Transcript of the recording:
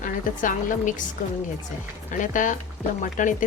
आणि आता चांगलं मिक्स करून घ्यायचं आहे. आणि आता आपलं मटण इथे.